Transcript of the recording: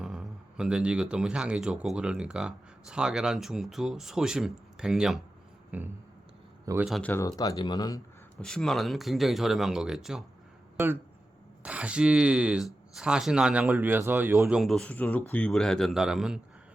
근데 이제 이것도 뭐 향이 좋고 그러니까 사계란 중투 소심 백념. 요게 전체로 따지면은 10만 원이면 굉장히 저렴한 거겠죠. 다시 사신안양을 위해서 요 정도 수준으로 구입을 해야 된다라면.